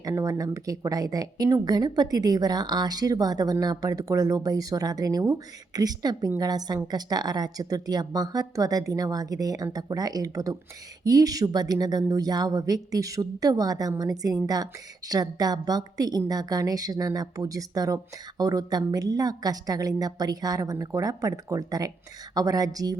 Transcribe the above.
ಅನ್ನುವ ನಂಬಿಕೆ ಕೂಡ ಇದೆ. ಇನ್ನು ಗಣಪತಿ ದೇವರ ಆಶೀರ್ವಾದವನ್ನು ಪಡೆದುಕೊಳ್ಳಲು ಬಯಸೋರಾದರೆ ನೀವು ಕೃಷ್ಣ ಪಿಂಗಳ ಸಂಕಷ್ಟ ಹರ ಚತುರ್ಥಿಯ ಮಹತ್ವದ ದಿನವಾಗಿದೆ ಅಂತ ಕೂಡ ಹೇಳ್ಬೋದು. ಈ ಶುಭ ದಿನದಂದು ಯಾವ ವ್ಯಕ್ತಿ ಶುದ್ಧವಾದ ಮನಸ್ಸಿನಿಂದ ಶ್ರದ್ಧಾ ಭಕ್ತಿಯಿಂದ ಗಣೇಶನನ್ನು ಪೂಜಿಸ್ತಾರೋ ಅವರು ತಮ್ಮೆಲ್ಲ ಕಷ್ಟಗಳಿಂದ ಪರಿಹಾರವನ್ನು ಕೂಡ ಪಡೆದುಕೊಳ್ತಾರೆ. ಅವರ ಜೀವನ.